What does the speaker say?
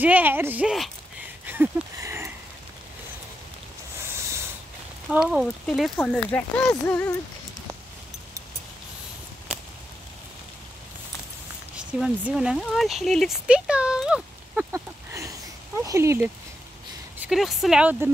رجع رجع. اوه التليفون رجع فازك. شتي مزيونه. الحليلف ستيتو. الحليلف شكون اللي خصو العود؟